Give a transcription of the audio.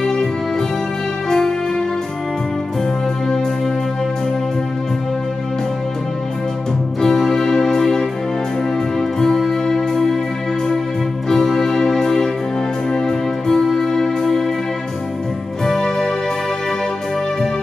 (no speech)